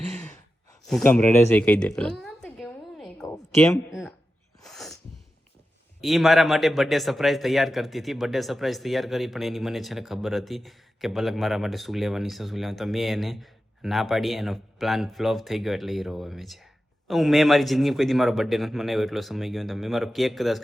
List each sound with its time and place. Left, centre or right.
0.9 s a sound: centre
4.6 s sneeze: centre
6.0 s a man's voice: centre